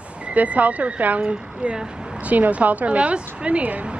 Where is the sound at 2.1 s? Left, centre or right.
Right.